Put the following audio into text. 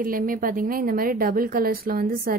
இதுலையுமே பார்த்தீங்கன்னா இந்த மாதிரி டபுள் கலர்ஸில் வந்து.